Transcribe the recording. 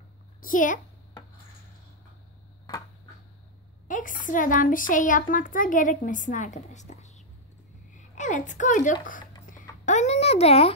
Ki ekstradan bir şey yapmak da gerekmesin arkadaşlar. Evet, koyduk. Önüne de.